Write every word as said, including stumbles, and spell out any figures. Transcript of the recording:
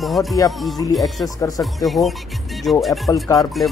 बहुत ही आप easily access कर सकते हो जो एप्पल कारप्ले।